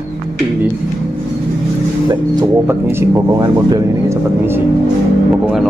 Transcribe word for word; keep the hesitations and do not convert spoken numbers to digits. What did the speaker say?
Ini lek cepet ngisi bokongan model ini, cepet ngisi bokongan.